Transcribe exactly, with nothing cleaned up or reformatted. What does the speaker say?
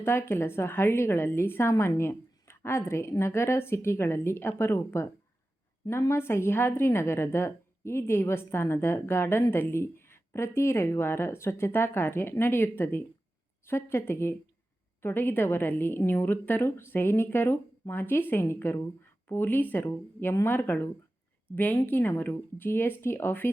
ಕೆಲಸ ಹಳ್ಳಿಗಳಲ್ಲಿ ಸಾಮಾನ್ಯ, ಆದರೆ ನಗರ ಸಿಟಿಗಳಲ್ಲಿ ಅಪರೂಪ. ನಮ್ಮ ಸಹ್ಯಾದ್ರಿ ನಗರದ ಈ ದೇವಸ್ಥಾನದ ಗಾರ್ಡನ್ದಲ್ಲಿ ಪ್ರತಿ ರವಿವಾರ ಸ್ವಚ್ಛತಾ ಕಾರ್ಯ ನಡೆಯುತ್ತದೆ. ಸ್ವಚ್ಛತೆಗೆ ತೊಡಗಿದವರಲ್ಲಿ ನಿವೃತ್ತರು, ಸೈನಿಕರು, ಮಾಜಿ ಸೈನಿಕರು, ಪೊಲೀಸರು, ಎಂ ಆರ್ಗಳು, ಬ್ಯಾಂಕಿನವರು, G S T office.